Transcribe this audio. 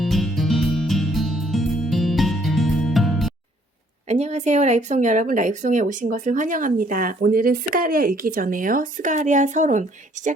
안녕하세요. 라이프송 여러분, 라이프송에 오신 것을 환영합니다. 오늘은 스가랴 읽기 전에요. 스가랴 서론 시작.